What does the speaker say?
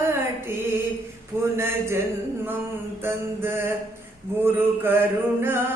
காட்டி புனர்ஜன்மம் தந்த குரு கருணா.